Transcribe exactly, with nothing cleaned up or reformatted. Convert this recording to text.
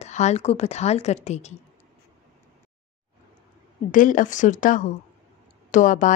हाल को बदहाल कर देगी। दिल अफसुर्दा हो तो आबाद।